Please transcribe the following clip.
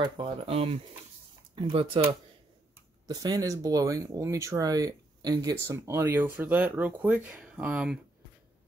Tripod. But the fan is blowing. Let me try and get some audio for that real quick.